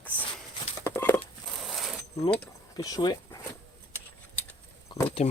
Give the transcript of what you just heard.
Ну, пішли. Крутимо.